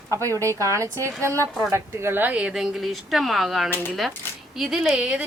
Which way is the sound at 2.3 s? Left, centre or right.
Centre.